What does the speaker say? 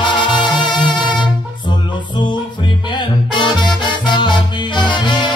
Solo sufrimiento a mi vida.